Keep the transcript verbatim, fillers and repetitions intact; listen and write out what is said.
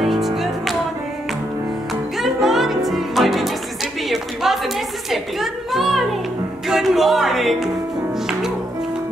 Good morning. Good morning to you. Might be Mississippi if we was in Mississippi. Good morning. Good morning.